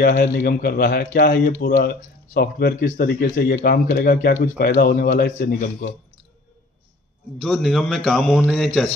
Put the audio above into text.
है निगम कर रहा है, क्या है ये पूरा सॉफ्टवेयर, किस तरीके से ये काम करेगा, क्या कुछ फ़ायदा होने वाला है इससे निगम को? जो निगम में काम होने हैं, चाहे।